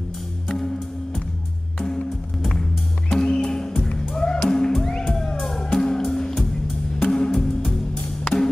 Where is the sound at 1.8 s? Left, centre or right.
Centre.